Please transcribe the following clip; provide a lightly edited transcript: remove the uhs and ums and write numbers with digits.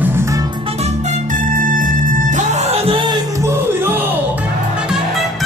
탄핵 무효!